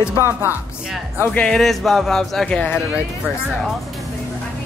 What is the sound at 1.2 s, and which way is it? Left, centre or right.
Speech, left.